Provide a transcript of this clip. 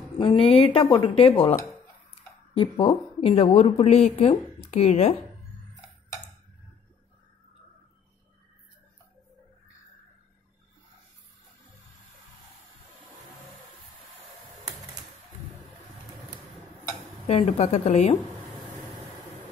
நீட்டாக போட்டுக்கிட்டே போகலாம். இப்போது இந்த ஒரு புள்ளிக்கும் கீழே ரெண்டு பக்கத்துலேயும்.